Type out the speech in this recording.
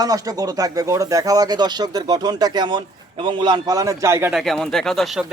নষ্ট গরু থাকবে। গরু দেখাও আগে দর্শকদের গঠনটা কেমন এবং উলান পালানের জায়গাটা কেমন দেখাও দর্শকদের।